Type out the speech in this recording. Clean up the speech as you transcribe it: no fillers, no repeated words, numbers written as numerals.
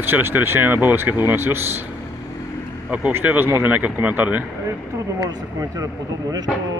Вчерашните решение на Българския футболен съюз. Ако въобще е възможно някакъв коментар, не? Трудно може да се коментира подобно нещо.